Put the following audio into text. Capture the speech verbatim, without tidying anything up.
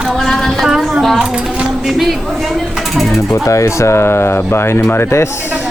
Nawala ng lagnat. Baho naman ang bibig. Ayan na po tayo sa bahay ni Marites.